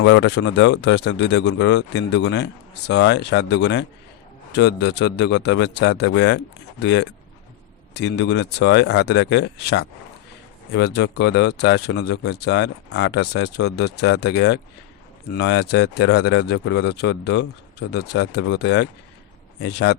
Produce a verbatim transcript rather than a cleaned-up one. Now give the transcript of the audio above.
বারোটা শূন্য দাও, দশ দুই দিয়ে গুণ করো, তিন দুগুণে ছয়, সাত দুগুণে চোদ্দো, চোদ্দো কত হবে? চার থাকবে এক, দুই তিন দুগুণে ছয়, হাতে রেখে সাত। এবার যোগ করে দাও, চার শূন্য যোগ করে চার, আট আর চার চোদ্দো, চার থেকে এক, নয় আর চার তেরো, হাতের এক যোগ করে কত? চোদ্দো, চোদ্দো চার থাকবে কত? এক, এই সাত।